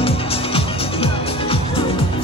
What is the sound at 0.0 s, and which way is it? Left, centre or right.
Music, centre.